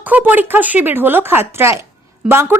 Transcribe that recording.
পরীক্ষা শিবির হলো খাতড়ায়। বাঁকুড়া।